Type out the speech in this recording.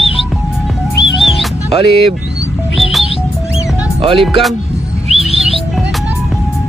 Olive. Olive, come.